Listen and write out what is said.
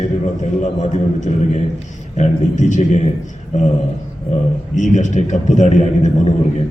ಸೇರಿರುವಂಥ ಎಲ್ಲ ಮಾಧ್ಯಮ ಮಿತ್ರರಿಗೆ ಆ್ಯಂಡ್ ಇತ್ತೀಚೆಗೆ ಈಗಷ್ಟೇ ಕಪ್ಪು ದಾಡಿ ಆಗಿದೆ ಮನು ಅವರಿಗೆ.